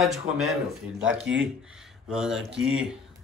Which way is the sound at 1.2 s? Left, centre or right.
Right.